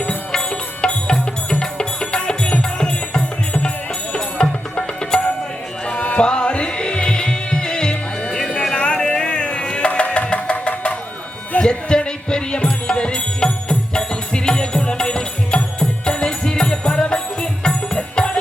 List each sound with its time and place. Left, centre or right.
0.3 s music: left
8.7 s a sound: left
9.6 s music: left
11.6 s music: left